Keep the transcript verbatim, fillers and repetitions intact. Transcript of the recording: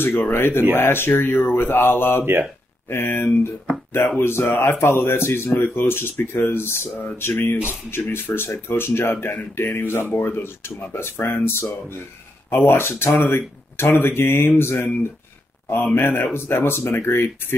Ago, right? Then Yeah. last year you were with Alab. Yeah. And that was, uh, I followed that season really close just because uh, Jimmy was Jimmy's first head coaching job. Danny, Danny was on board. Those are two of my best friends. So mm-hmm. I watched a ton of the ton of the games, and uh, man, that was that must have been a great